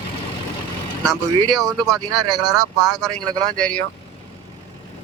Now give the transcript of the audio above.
நம்ம வீடியோ வந்து பார்த்தீங்கன்னா ரெகுலராக பார்க்குறவங்களுக்கெல்லாம் தெரியும்.